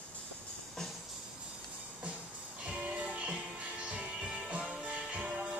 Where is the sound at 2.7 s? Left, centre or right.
Right.